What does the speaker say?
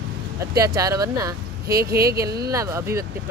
ಅತ್ಯಾಚಾರವನ್ನು ಹೇಗೆ ಹೇಗೆಲ್ಲ ಅಭಿವ್ಯಕ್ತಿ.